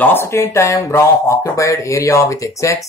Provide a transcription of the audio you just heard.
Velocity time graph occupied area with x-axis.